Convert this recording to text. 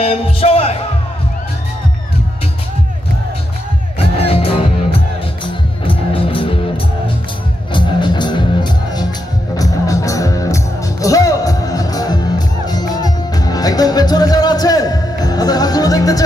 সবাই। একদম পেছনে যারা আছেন তাদের হাতগুলো দেখতে চাই।